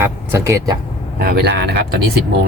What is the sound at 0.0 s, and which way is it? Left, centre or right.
Speech, centre.